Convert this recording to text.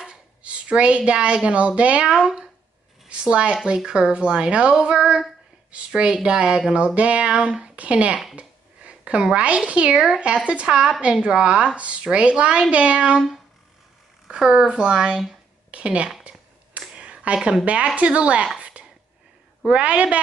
Straight diagonal down, slightly curved line over, straight diagonal down, connect. Come right here at the top and draw straight line down, curved line, connect. I come back to the left, right about